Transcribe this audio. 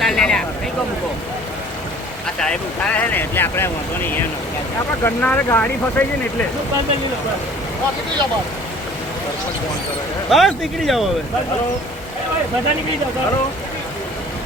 લે, લે, કઈ ગો મૂકો. આ સાહેબ ઉતારે છે ને એટલે આપણે વાંધો નહીં એમ. આપણા ઘરના ગાડી ફસાઈ છે ને એટલે. બસ, નીકળી જાઓ હવે. બધા નીકળી જાઓ. હલો.